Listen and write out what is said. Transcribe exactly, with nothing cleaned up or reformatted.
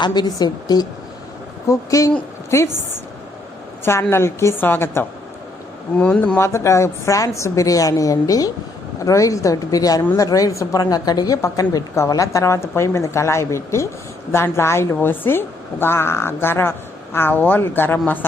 Amirisetti cooking tips ఛానల్కి స్వాగతం. ముందు మొదట ఫ్రాన్స్ బిర్యానీ అండి, రొయ్యలతోటి బిర్యానీ. ముందు రొయ్యలు శుభ్రంగా కడిగి పక్కన పెట్టుకోవాలి. తర్వాత పొయ్యి మీద కళాయి పెట్టి దాంట్లో ఆయిల్ పోసి గరం ఆ ఓల్ గరం మసాలా.